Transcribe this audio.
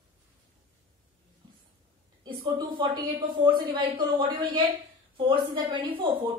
इसको 248 को 4 से डिवाइड करो, what you will get? 4 6 24, 4.